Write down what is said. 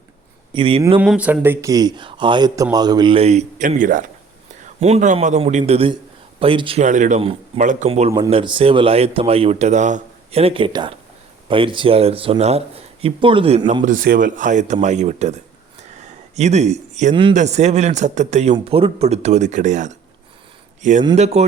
இது இன்னமும் சண்டைக்கு ஆயத்தமாகவில்லை என்கிறார். மூன்றாம் மாதம் முடிந்தது. பயிற்சியாளரிடம் வழக்கம் போல் மன்னர் சேவல் ஆயத்தமாகிவிட்டதா என கேட்டார். பயிற்சியாளர் சொன்னார், இப்பொழுது நமது சேவல் ஆயத்தமாகிவிட்டது. இது எந்த சேவலின் சத்தத்தையும் பொருட்படுத்துவது கிடையாது. எந்த கோழி.